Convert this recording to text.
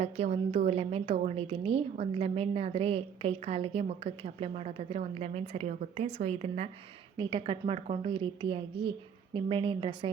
ಅದಕ್ಕೆ ಒಂದು ಲೆಮನ್ ತೊಗೊಂಡಿದ್ದೀನಿ. ಒಂದು ಲೆಮನ್ ಆದರೆ ಕೈ ಕಾಲಿಗೆ ಮುಖಕ್ಕೆ ಅಪ್ಲೈ ಮಾಡೋದಾದರೆ ಒಂದು ಲೆಮನ್ ಸರಿ ಹೋಗುತ್ತೆ. ಸೊ ಇದನ್ನು ನೀಟಾಗಿ ಕಟ್ ಮಾಡಿಕೊಂಡು ಈ ರೀತಿಯಾಗಿ ನಿಂಬೆಹಣ್ಣಿನ ರಸ.